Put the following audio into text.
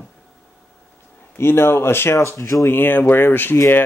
You know, a shout out to Julianne wherever she at.